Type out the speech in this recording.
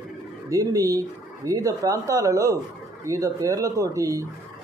దీనిని వివిధ ప్రాంతాలలో వివిధ పేర్లతోటి.